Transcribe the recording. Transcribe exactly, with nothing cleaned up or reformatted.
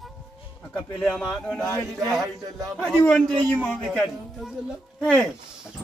A kapele ama ɗo no weli de. Haɗi wonde yimoɓe kadi. He.